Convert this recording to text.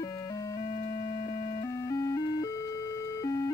(no speech)